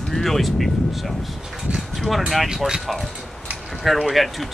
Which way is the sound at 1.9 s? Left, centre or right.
Centre.